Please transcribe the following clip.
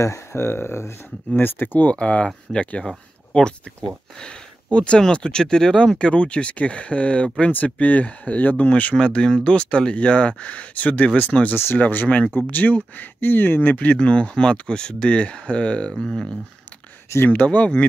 Не стекло, а як його? Оргстекло. Оце у нас тут 4 рамки рутівських. В принципі, я думаю, що меду їм досталь. Я сюди весною заселяв жменьку бджіл і неплідну матку сюди їм давав.